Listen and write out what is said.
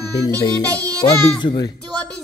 Wa bizuburi.